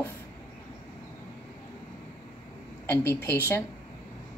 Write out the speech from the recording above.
And be patient.